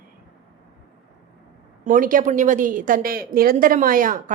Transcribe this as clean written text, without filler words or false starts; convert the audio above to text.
Monica പുണ്യവതി തന്റെ നിരന്തരമായ